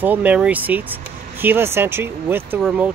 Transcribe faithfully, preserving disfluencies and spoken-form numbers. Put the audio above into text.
Full memory seats, keyless entry with the remote.